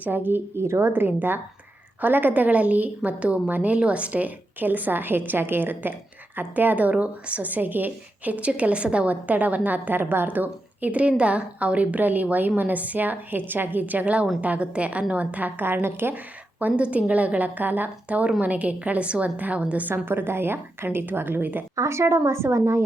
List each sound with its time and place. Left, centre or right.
0.0 s a woman's voice: right
0.5 s a woman's voice: right
6.9 s a woman's voice: right
10.2 s a woman's voice: right
16.1 s a woman's voice: right
19.9 s a woman's voice: right
21.8 s a woman's voice: right